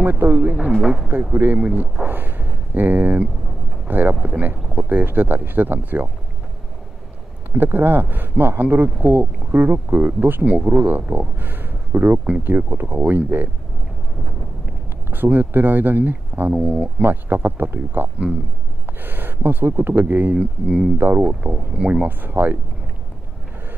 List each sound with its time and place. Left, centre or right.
0.0 s speech: right
1.6 s speech: right
2.0 s speech: right
7.5 s speech: right
10.4 s speech: right
15.0 s speech: right
16.6 s speech: right
17.0 s speech: right
20.3 s speech: centre
22.0 s speech: right